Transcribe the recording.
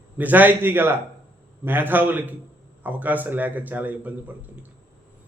నిజాయితీ గల మేధావులకి అవకాశం లేక చాలా ఇబ్బంది పడుతున్నారు.